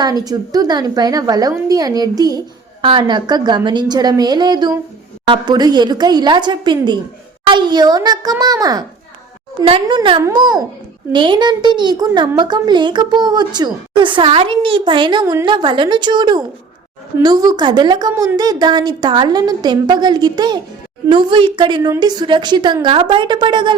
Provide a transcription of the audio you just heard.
దాని చుట్టూ దానిపైన వల ఉంది అనేది ఆ నక్క గమనించడమే లేదు. అప్పుడు ఎలుక ఇలా చెప్పింది, అయ్యో నక్క మామ, నన్ను నమ్ము. నేనంటే నీకు నమ్మకం లేకపోవచ్చు. ఒకసారి నీ పైన ఉన్న వలను చూడు. నువ్వు కదలక ముందే దాని తాళ్లను తెంపగలిగితే నువ్వు ఇక్కడి నుండి సురక్షితంగా బయటపడగలవు.